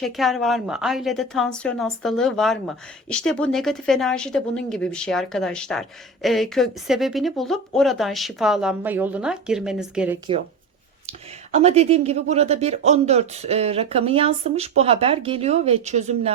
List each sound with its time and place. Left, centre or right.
0.0 s a woman's voice: centre
11.5 s speech: right